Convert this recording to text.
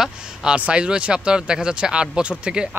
আর size রয়েছে আপনার দেখা যাচ্ছে 8 বছর থেকে।